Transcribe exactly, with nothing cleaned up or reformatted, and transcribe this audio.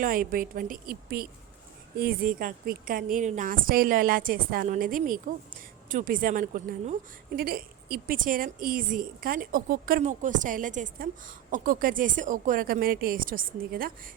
అయిపోయేటువంటి ఇప్పి ఈజీగా క్విక్గా నేను నా స్టైల్లో ఎలా చేస్తాను అనేది మీకు చూపిద్దామనుకుంటున్నాను. ఎందుకంటే ఇప్పి చేయడం ఈజీ, కానీ ఒక్కొక్కరు ఒక్కో స్టైల్లో చేస్తాం, ఒక్కొక్కరు చేస్తే ఒక్కో రకమైన టేస్ట్ వస్తుంది కదా.